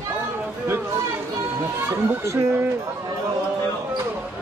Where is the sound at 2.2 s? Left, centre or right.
Right.